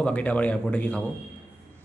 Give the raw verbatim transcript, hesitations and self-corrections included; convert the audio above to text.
বাকিটা আবার এয়ারপোর্টে গিয়ে খাবো।